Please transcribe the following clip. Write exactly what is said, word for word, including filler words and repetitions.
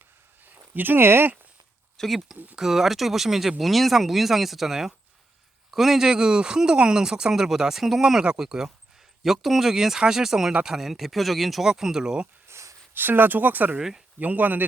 이 중에 저기 그 아래쪽에 보시면 이제 문인상, 무인상이 있었잖아요. 그거는 이제 그 흥덕왕릉 석상들보다 생동감을 갖고 있고요. 역동적인 사실성을 나타낸 대표적인 조각품들로 신라 조각사를 연구하는데.